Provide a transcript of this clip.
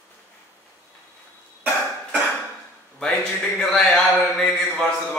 भाई चीटिंग कर रहा है यार। नहीं नहीं, दोबारा से।